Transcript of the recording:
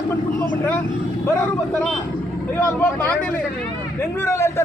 ಕುತ್ಕೊಂಡ್ಬಿಟ್ರೆ ಬರೋರು ಬರ್ತಾರ? ಅಯ್ಯೋ, ಅಲ್ಲಿ ಹೋಗಿ ಮಾಗಡಿಲಿ, ಬೆಂಗಳೂರಲ್ಲಿ ಹೇಳ್ತಾರೆ.